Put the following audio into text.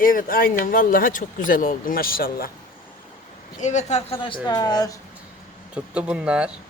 Evet aynen vallahi çok güzel oldu maşallah. Evet arkadaşlar. Tuttu bunlar.